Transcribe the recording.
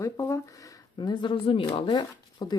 Випала, не зрозуміло, але подивимося.